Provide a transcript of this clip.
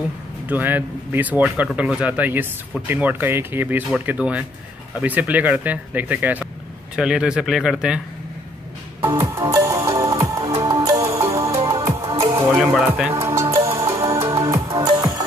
जो है 20 वाट का टोटल हो जाता है। ये 14 वाट का एक, ये 20 वाट के दो हैं। अब इसे प्ले करते हैं, देखते हैं कैसा। चलिए तो इसे प्ले करते हैं, वॉल्यूम बढ़ाते हैं।